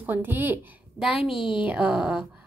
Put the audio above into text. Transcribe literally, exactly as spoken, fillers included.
คนที่ได้มีเอ่อ